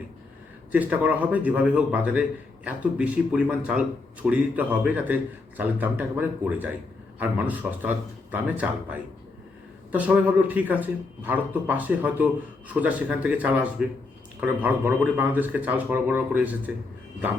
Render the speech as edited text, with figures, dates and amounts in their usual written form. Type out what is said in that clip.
চেষ্টা করা হবে যেভাবে হোক বাজারে এত বেশি পরিমাণ চাল ছড়িয়ে দিতে হবে যাতে চালের দামটা একেবারে পড়ে যায় আর মানুষ সস্তা দামে চাল পায়। তা সবাই ভাবলো ঠিক আছে, ভারত তো পাশে, হয়তো সোজা সেখান থেকে চাল আসবে, কারণ ভারত বরাবরই বাংলাদেশকে চাল সরবরাহ করে এসেছে, দাম।